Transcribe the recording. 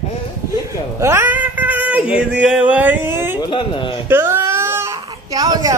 ये क्या हुआ? ये दिया भाई, बोला ना। क्या हो गया?